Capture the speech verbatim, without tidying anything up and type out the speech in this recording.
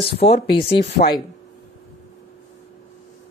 Four P C five.